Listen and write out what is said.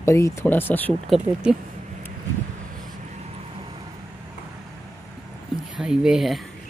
पर ही थोड़ा सा शूट कर लेती हूँ। हाईवे है।